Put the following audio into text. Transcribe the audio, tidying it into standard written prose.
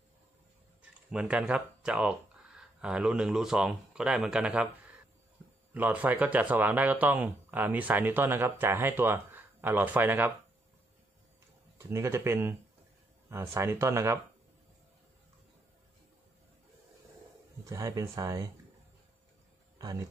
เหมือนกันครับจะออก รู1รู2ก็ได้เหมือนกันนะครับ หลอดไฟก็จะสว่างได้ก็ต้องมีสายนิวตันนะครับจ่ายให้ตัวหลอดไฟนะครับ จุดนี้ก็จะเป็น สายนิวตันนะครับ จะให้เป็นสาย นิว